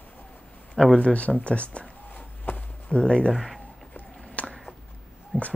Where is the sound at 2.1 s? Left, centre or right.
Left.